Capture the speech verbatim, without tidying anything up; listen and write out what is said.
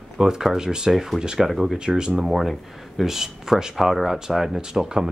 Both cars are safe. We just gotta go get yours in the morning. There's fresh powder outside and it's still coming.